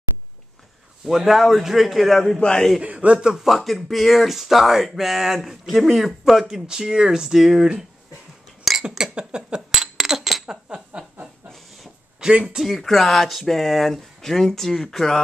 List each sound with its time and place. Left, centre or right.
1.0 s speech: centre
2.2 s a man's voice: centre
2.8 s a man's voice: right
3.4 s speech: centre
9.1 s a sound: centre
9.7 s a sound: centre
10.4 s a sound: centre
12.2 s speech: centre
12.5 s speech: centre